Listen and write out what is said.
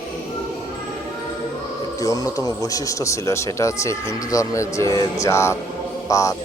একটি অন্যতম বৈশিষ্ট্য ছিল, সেটা হচ্ছে হিন্দু ধর্মের যে জাত পাত।